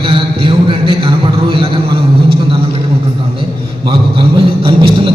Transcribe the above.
దేవుడు అంటే కనపడరు ఇలాగని మనం ఊహించుకుని దండం పెట్టుకుంటుంటామండి. మాకు కనిపిస్తున్న.